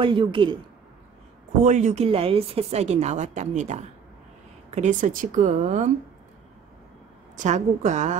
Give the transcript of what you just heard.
9월 6일 날 새싹이 나왔답니다. 그래서 지금 자구가